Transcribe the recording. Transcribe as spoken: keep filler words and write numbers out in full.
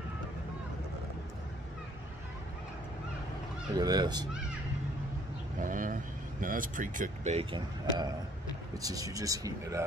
Look at this. Uh, now that's pre-cooked bacon. Uh, it's just, you're just heating it up.